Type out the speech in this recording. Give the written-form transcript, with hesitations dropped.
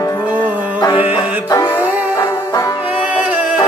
Por el pie.